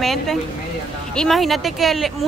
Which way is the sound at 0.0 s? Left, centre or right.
Centre.